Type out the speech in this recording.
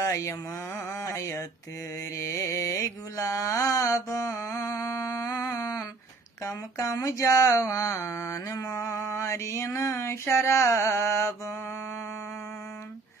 یِم عطرے گُلابن، کم کم جوان مارِن شرابن۔